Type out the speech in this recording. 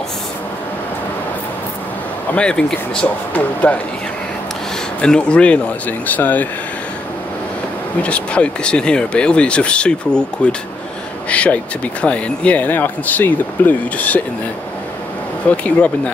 I may have been getting this off all day and not realising, so we just poke this in here a bit. Obviously it's a super awkward shape to be claying. Yeah, now I can see the blue just sitting there. If I keep rubbing that